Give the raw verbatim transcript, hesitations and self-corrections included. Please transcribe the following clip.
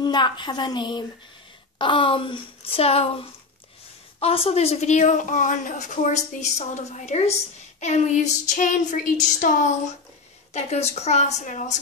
Not have a name. Um, so, also there's a video on, of course, the stall dividers, and we use chain for each stall that goes across, and it also